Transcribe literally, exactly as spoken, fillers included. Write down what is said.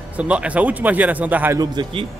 Essa, essa última geração da Hilux aqui.